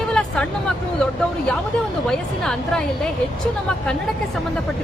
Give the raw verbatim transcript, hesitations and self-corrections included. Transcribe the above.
ಕೇವಲ ಸಣ್ಣ ಮಕ್ಕಳು, ದೊಡ್ಡವರು, ಯಾವುದೇ ಒಂದು ವಯಸ್ಸಿನ ಅಂತರ ಇಲ್ಲದೆ ಹೆಚ್ಚು ನಮ್ಮ ಕನ್ನಡಕ್ಕೆ ಸಂಬಂಧಪಟ್ಟಿರುವ.